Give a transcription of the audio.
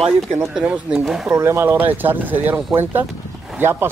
Que no tenemos ningún problema a la hora de echar, si se dieron cuenta. Ya pasó.